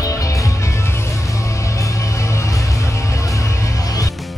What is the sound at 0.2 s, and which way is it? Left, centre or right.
Music, left.